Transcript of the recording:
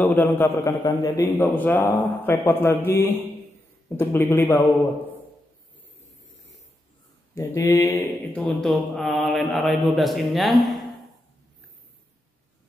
Udah lengkap rekan-rekan, jadi nggak usah repot lagi untuk beli-beli baut. Jadi itu untuk line array 12 innya.